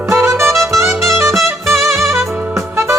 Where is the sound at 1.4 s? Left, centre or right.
Centre.